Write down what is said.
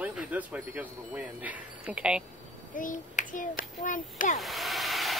Slightly this way because of the wind. Okay. 3, 2, 1, go.